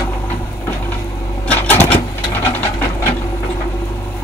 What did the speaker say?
(no speech)